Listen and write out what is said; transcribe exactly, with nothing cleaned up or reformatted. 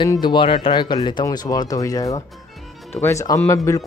दोबारा ट्राई कर लेता हूँ, इस बार तो हो ही जाएगा। तो गाइस अब मैं बिल्कुल।